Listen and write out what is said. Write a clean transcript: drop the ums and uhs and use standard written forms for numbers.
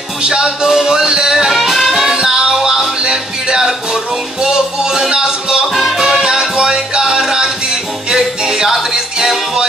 खुशाल दवरले नांव आपलें पिड्यार करूंक गोकूल नासलो दोन्या गोंयकारांक ती एक तियात्रिस्त.